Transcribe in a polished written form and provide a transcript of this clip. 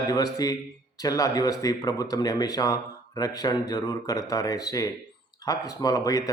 દિવસથી છેલ્લા દિવસથી પ્રભુ તમને હંમેશા રક્ષણ જરૂર કરતા રહેશે. હા, ખ્રિસ્તમાં ભાઈ.